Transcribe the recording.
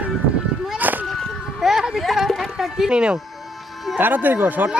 নিয়ে নাও। তাড়াতাড়ি কর, শর্ট।